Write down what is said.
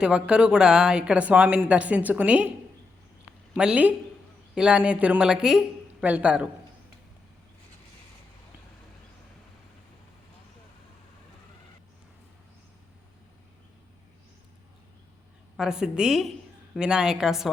ప్రతి ఒక్కరూ కూడా ఇక్కడ స్వామిని దర్శించుకుని మళ్ళీ ఇలానే తిరుమలకి వెళ్తారు. వరసిద్ధి వినాయక స్వామి.